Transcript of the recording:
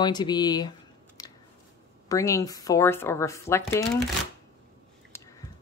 Going to be bringing forth or reflecting.